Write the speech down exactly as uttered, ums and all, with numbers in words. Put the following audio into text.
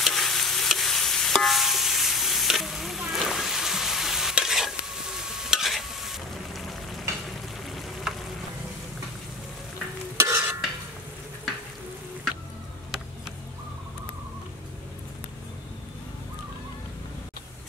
(no speech)